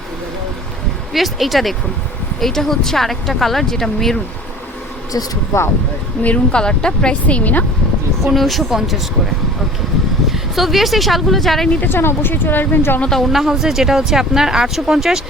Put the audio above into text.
Viewers, এইটা দেখুন, এইটা হচ্ছে আরেকটা কালার যেটা maroon, just wow, maroon কালারটা। প্রাইস সেমই না, 1550 করে। ওকে, সো ভিউয়ার্স, এই শালগুলো যারাই নিতে চান অবশ্যই চলে আসবেন জনতা ওড়না হাউসে, যেটা হচ্ছে আপনার 850।